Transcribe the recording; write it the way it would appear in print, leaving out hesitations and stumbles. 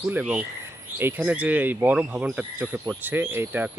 এবং এইখানে যে এই বড় ভবনটা চোখে পড়ছে, এইটাকে।